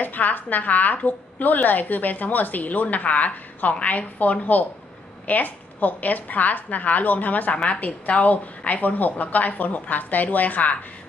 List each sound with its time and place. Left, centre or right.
0.0 s a woman's voice: left